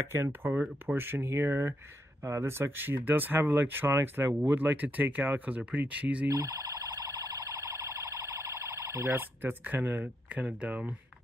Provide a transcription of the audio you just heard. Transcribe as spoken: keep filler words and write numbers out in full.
End por portion here. Uh, this actually does have electronics that I would like to take out because they're pretty cheesy. That's that's kind of kind of dumb.